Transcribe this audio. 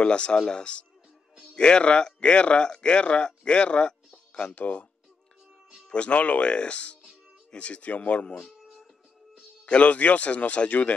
Las alas. Guerra, guerra, guerra, guerra, cantó. Pues no lo es, insistió Mormont. Que los dioses nos ayuden.